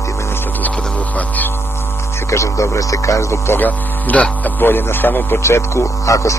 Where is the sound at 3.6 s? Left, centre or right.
Left.